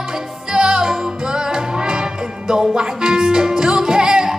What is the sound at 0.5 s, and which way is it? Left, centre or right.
Music, centre.